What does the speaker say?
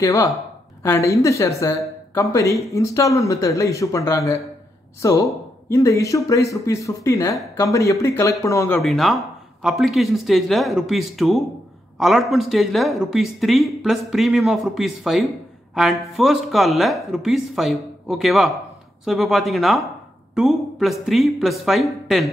ஓகேவா? அண்ட் இந்த ஷேர்ஸை company instalment மெத்தடில் இஷ்யூ பண்ணுறாங்க. ஸோ இந்த இஷ்யூ ப்ரைஸ் ₹15 கம்பெனி எப்படி கலெக்ட் பண்ணுவாங்க அப்படின்னா, அப்ளிகேஷன் ஸ்டேஜில் ₹2, அலாட்மெண்ட் ஸ்டேஜில் ₹3 plus premium of ₹5 and first காலில் ₹5. ஓகேவா? ஸோ இப்போ பார்த்தீங்கன்னா 2 + 3 + 5 10.